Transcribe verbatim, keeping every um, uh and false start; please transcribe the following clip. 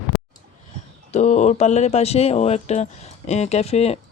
তো ওর পার্লারের পাশে ও একটা ক্যাফে।